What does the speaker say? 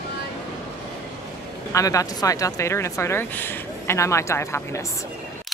I'm about to fight Darth Vader in a photo, and I might die of happiness.